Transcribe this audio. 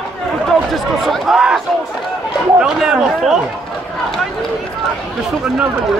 The dog just got some Down there, what for? Just fucking nobody.